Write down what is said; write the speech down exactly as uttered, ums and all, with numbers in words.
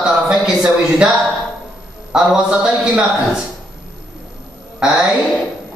الطرفين كيساوي جداء الوسطين كما قلت، أي.